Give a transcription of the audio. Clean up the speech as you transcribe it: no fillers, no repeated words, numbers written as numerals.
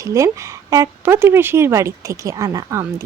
এক প্রতিবেশীর বাড়ির থেকে আনা আম দিয়ে।